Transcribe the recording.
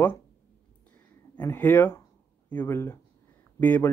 And here you will be able